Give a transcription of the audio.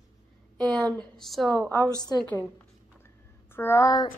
And so I was thinking, for our